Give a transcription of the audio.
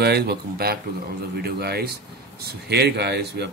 Guys, welcome back to another video guys. So here guys, we are